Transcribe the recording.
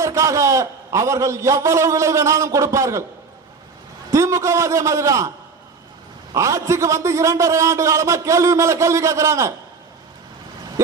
அவர்கள் எவ்வளவு விலை வேணாலும் கொடுப்பார்கள். திமுக அதே மாதிரிதான். ஆட்சிக்கு வந்து 2.5 ஆண்டு காலமா கேள்வி மேல கேள்வி கேட்கிறாங்க.